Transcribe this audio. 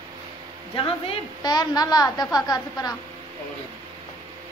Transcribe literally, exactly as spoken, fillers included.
जहांजेब। पैर ना ला, दफा कर परा।